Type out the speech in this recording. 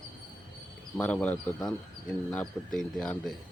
மரம் வளர்ப்பது தான் என் 45 ஆண்டு.